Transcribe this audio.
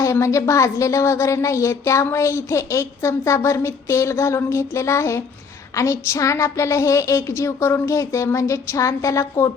आहे, म्हणजे भाजलेलं वगैरे नाही आहे. त्यामुळे इथे एक चमचाभर मी तेल घालून घेतलेलं आहे आणि छान आपल्याला हे एकजीव करून घ्यायचं आहे, म्हणजे छान त्याला कोट.